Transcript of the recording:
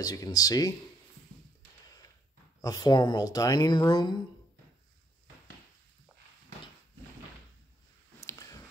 As you can see, a formal dining room.